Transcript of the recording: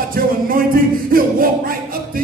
Your anointing. He'll walk right up to